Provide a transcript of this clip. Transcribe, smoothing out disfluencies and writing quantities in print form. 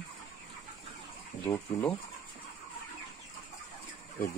2 kilo.